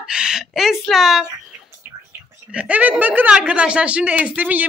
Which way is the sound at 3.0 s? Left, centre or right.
Right.